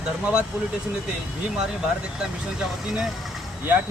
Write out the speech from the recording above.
Dharmabad police station येथे Bhim army Bharat एकता मिशनच्या वतीने या.